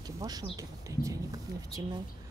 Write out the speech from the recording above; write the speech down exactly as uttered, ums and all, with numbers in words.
Башенки вот эти, они как нефтяной.